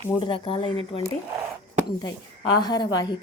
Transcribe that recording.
మూడు రకాలైనటువంటి ఉంటాయి. ఆహార వాహిక.